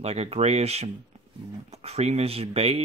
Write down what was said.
Like a grayish, creamish beige.